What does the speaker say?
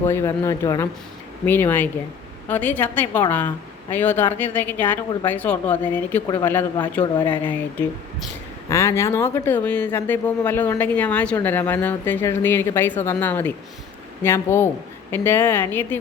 പോയി വന്നിട്ട് വേണം മീൻ വാങ്ങിക്കാൻ. ഓ, നീ ചന്തയിൽ പോണാ? അയ്യോ, ഇത് അറിഞ്ഞിരുന്നെങ്കിൽ ഞാനും കൂടി പൈസ കൊണ്ടുവന്നേനെ, എനിക്കും കൂടി വല്ലതും വാങ്ങിച്ചുകൊണ്ട് വരാനായിട്ട്. ആ, ഞാൻ നോക്കട്ടെ, ചന്തയിൽ പോകുമ്പോൾ വല്ലതും ഉണ്ടെങ്കിൽ ഞാൻ വാങ്ങിച്ചു കൊണ്ടുവരാം. വന്നതിന് ശേഷം നീ എനിക്ക് പൈസ തന്നാൽ മതി. ഞാൻ പോവും. എന്റെ അനിയത്തി.